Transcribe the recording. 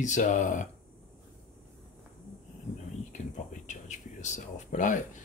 These are, you can probably judge for yourself, but I